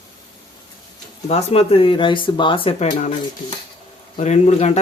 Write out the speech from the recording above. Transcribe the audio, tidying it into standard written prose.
Basmati rice బాగా సేపు నానబెట్టి 2-3 గంటలు.